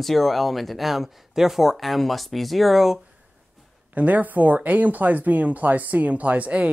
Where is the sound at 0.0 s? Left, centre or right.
Centre.